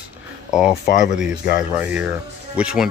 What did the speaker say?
All five of these guys right here. Which one